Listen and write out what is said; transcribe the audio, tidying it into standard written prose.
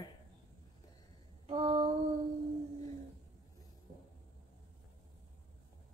Bone.